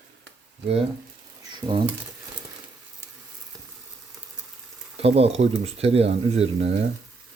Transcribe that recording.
Ve şu an tabağa koyduğumuz tereyağın üzerine.